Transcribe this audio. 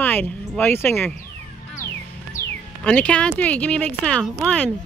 Wide while you swing her. On the count of three, give me a big smile. 1,